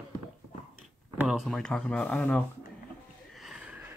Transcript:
What else am I talking about? I don't know.